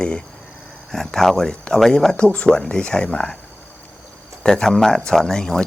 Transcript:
ดี เท้าก็ดีอวัยวะทุกส่วนที่ใช้มา แต่ธรรมะสอนให้หัว